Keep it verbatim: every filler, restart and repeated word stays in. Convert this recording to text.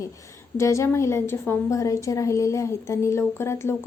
ज्या ज्या महिलांचे फॉर्म भरायचे राहिलेले आहेत, त्यांनी लवकरात लवकर.